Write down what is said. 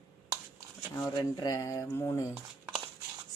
நான் ஒரு 2.5 3.